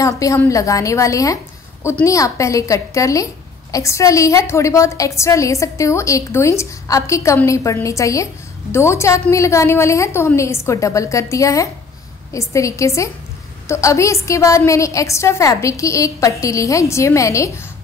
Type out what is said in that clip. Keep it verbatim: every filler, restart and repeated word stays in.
यहाँ पे हम लगाने वाले हैं उतनी आप पहले कट कर लें। एक्स्ट्रा ली है, थोड़ी बहुत एक्स्ट्रा ले सकते हो, एक दो इंच आपकी कम नहीं पड़नी चाहिए। दो चाक में लगाने वाले हैं तो हमने इसको डबल कर दिया है इस तरीके से। तो अभी इसके बाद मैंने एक्स्ट्रा फैब्रिक की एक पट्टी ली है, ये मैंने।